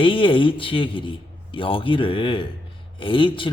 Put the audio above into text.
AH의 길이, 여기를 H를